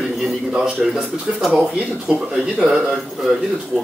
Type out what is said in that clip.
Denjenigen darstellen. Das betrifft aber auch jede Droge.